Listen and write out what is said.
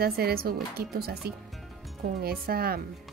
Hacer esos huequitos así con esa.